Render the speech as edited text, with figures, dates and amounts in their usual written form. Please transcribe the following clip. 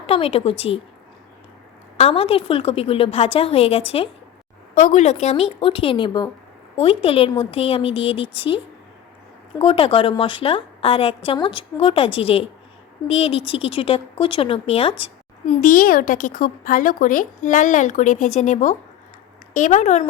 Tomato কুচি। আমাদের ফুলকপিগুলো ভাজা হয়ে গেছে, ওগুলোকে আমি উঠিয়ে নেব। ওই তেলের মধ্যেই আমি দিয়ে দিচ্ছি গোটা গরম মশলা আর 1 চামচ গোটা জিরে। দিয়ে দিচ্ছি কিছুটা কুচনো পেঁয়াজ। দিয়ে ওটাকে খুব ভালো করে লাল লাল করে ভেজে নেব। এবার ওর